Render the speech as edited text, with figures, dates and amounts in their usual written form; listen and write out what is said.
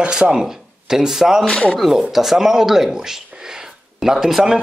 Tak samo, ten sam lot, ta sama odległość, na tym samym